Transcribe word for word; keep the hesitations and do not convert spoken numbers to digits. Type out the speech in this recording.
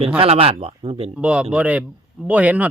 เป็นฆราวาสบ่มันเป็น บ่บ่ได้บ่เห็นฮอด